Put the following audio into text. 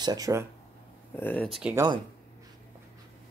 Etc. Let's get going.